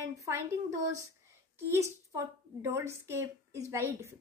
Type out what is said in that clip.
And finding those keys for door escape is very difficult.